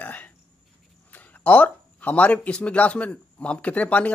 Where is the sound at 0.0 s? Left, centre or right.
Left.